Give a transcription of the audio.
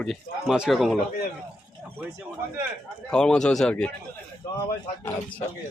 কি মাছ কিরকম হলো? খাওয়ার মাছ হয়েছে আর কি। আচ্ছা।